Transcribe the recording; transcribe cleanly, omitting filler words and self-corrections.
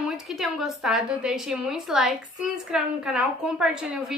Muito que tenham gostado, deixem muitos likes, se inscrevam no canal, compartilhem o vídeo.